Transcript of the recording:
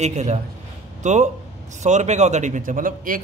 1000। तो 100 रुपये का होता है डिबेंचर, मतलब एक।